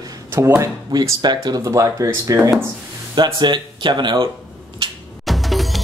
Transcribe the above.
To what we expected of the BlackBerry experience. That's it. Kevin out.